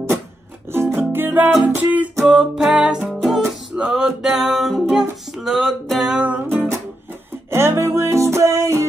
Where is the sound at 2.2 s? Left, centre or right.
Centre.